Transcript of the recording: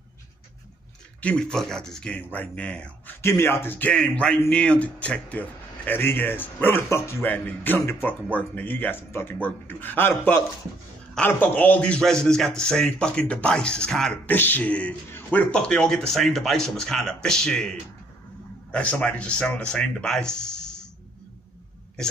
Get me the fuck out this game right now. Get me out this game right now, Detective Rodriguez. Wherever the fuck you at, nigga. Come to fucking work, nigga. You got some fucking work to do. How the fuck all these residents got the same fucking device? It's kind of fishy. Where the fuck they all get the same device from? It's kind of fishy. Like somebody just selling the same device. It's